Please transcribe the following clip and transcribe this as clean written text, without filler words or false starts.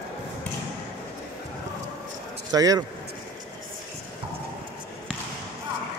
Zaguero.